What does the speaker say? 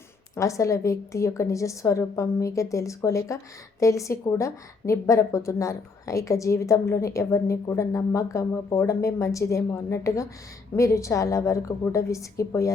అసలు వ్యక్తి యొక్క నిజస్వరూపం మీకే తెలుసుకోలేక తెలిసి కూడా నిబ్బరపోతున్నారు. ఇక జీవితంలోని ఎవరిని కూడా నమ్మకపోవడమే మంచిదేమో అన్నట్టుగా మీరు చాలా వరకు కూడా విసిగిపోయారు.